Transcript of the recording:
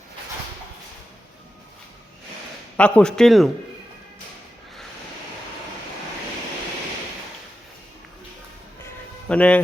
આખું સ્ટીલનું. અને.